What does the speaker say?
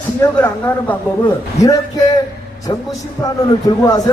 징역을 안 가는 방법은 이렇게 정부 심판론을 들고 와서.